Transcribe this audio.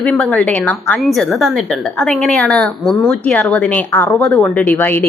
പ്രതിബിംബങ്ങളുടെ എണ്ണം 5 എന്ന് തന്നിട്ടുണ്ട്. അതെങ്ങനെയാണ്? 360-നെ 60 കൊണ്ട് ഡിവൈഡ്.